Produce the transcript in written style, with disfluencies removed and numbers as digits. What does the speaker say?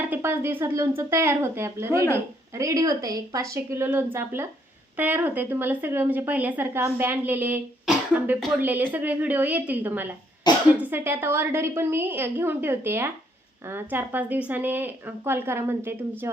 4 ते 5 दिवसात लोणचं तयार होतंय आपलं. हो ना. रेडी रेडी होतंय. एक 500 किलो लोणचं आपलं तयार होतंय. तुम्हाला सगळं म्हणजे पहिल्यासारखं आंबे आणलेले, आंबे फोडलेले सगळे व्हिडिओ येतील तुम्हाला. त्याच्यासाठी आता ऑर्डरी पण मी घेऊन ठेवते या. 4-5 दिवसाने कॉल करा म्हणते तुमची.